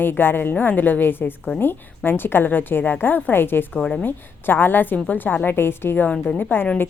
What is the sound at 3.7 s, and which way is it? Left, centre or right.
Speech, centre.